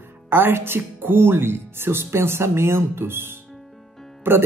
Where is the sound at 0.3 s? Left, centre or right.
Right.